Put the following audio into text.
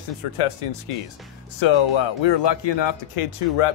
For testing skis. So we were lucky enough, the K2 rep